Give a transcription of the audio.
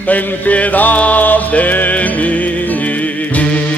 Ten piedad de mí.